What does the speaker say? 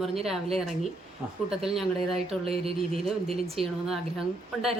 പറഞ്ഞ് രാവിലെ ഇറങ്ങി. കൂട്ടത്തിൽ ഞങ്ങളുടേതായിട്ടുള്ള ഒരു രീതിയിൽ എന്തെങ്കിലും ചെയ്യണമെന്ന് ആഗ്രഹം ഉണ്ടായിരുന്നു.